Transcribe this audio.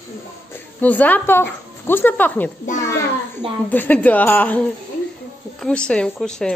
Ну, запах. Вкусно пахнет? Да. Да. Да. Кушаем, кушаем.